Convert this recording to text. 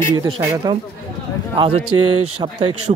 ভিডিওতে স্বাগতম। আজ হচ্ছে সাপ্তাহিক।